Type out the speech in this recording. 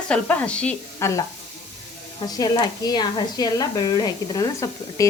ಸ್ವಲ್ಪ ಹಸಿ ಅಲ್ಲ ಹಾಕಿ, ಹಸಿ ಅಲ್ಲ ಬೆಳ್ಳುಳ್ಳಿ ಹಾಕಿದ್ರಂದ್ರೆ ಸ್ವಲ್ಪ.